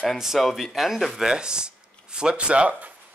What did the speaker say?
And so the end of this flips up.